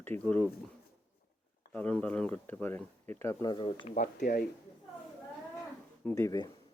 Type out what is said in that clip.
গরু লালন পালন করতে পারেন। এটা আপনার হচ্ছে বাড়তি আয় দিবে।